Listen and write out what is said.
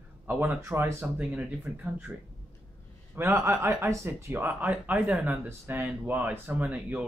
I want to try something in a different country. I mean, I said to you, I don't understand why someone at your